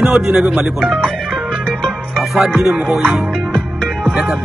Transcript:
Diinɛ o diinɛ bɛ Mali kɔnɔ, a fɔ a diinɛ mɔgɔw ye bɛɛ ka.